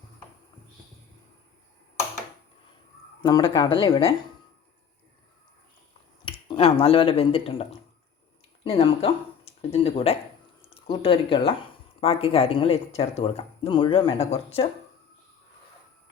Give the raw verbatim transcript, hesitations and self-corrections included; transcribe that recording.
നമ്മുടെ കടല ഇവിടെ ആ നല്ലപോലെ വെന്തിട്ടുണ്ട്. ഇനി നമുക്ക് ഇതിന്റെ കൂടെ കൂട്ടുകറിക്കുള്ള ബാക്കി കാര്യങ്ങൾ ചേർത്ത് കൊടുക്കാം. ഇത് മുഴുവൻ വേണ്ട, കുറച്ച്.